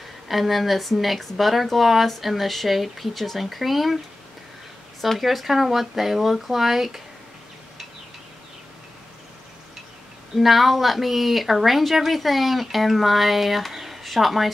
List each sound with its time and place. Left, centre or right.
0.3 s a woman's voice: centre
5.2 s a woman's voice: centre
10.3 s a woman's voice: centre